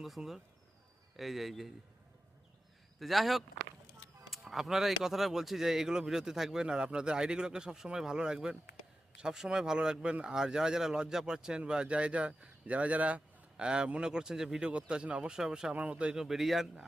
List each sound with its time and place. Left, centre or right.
0.0 s speech: centre
3.0 s speech: centre
14.7 s speech: right
15.7 s speech: right
16.1 s speech: centre